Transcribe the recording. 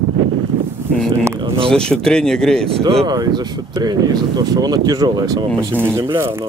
За счет трения греется, да? Да, и за счет трения, и за то, что она тяжелая сама по себе земля, она.